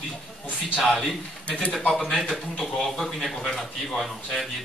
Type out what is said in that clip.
Ufficiali, mettete pubmed.gov, quindi è governativo e non c'è dietro.